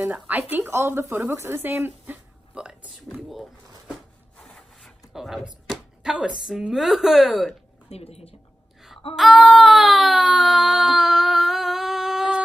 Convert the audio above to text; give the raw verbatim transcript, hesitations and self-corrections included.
And I think all of the photo books are the same, but we will. Oh, that was that was smooth. Leave it to Haechan. Oh!